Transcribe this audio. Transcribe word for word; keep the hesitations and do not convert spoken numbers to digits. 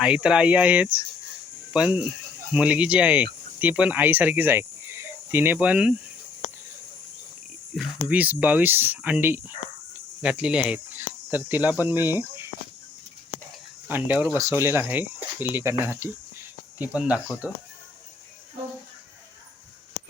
आई तर आई आहेच, पण मुलगी जी आहे ती पण आईसारखीच आहे. तिने पण वीस बावीस अंडी घातलेली आहेत. तर तिला पण मी अंड्यावर बसवलेलं आहे पिल्ली करण्यासाठी. ती पण दाखवतो.